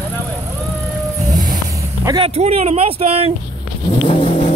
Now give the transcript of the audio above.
I got 20 on the Mustang.